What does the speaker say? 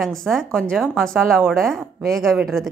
சங்ஸை கொஞ்சம் மசாலாவோட வேக விடுறதுக்கு.